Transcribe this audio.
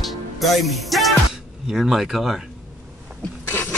Baby. You're in my car.